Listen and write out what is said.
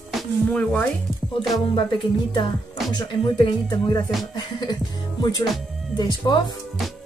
Muy guay. Otra bomba pequeñita. Vamos, es muy pequeñita, muy graciosa. Muy chula. De Spoff.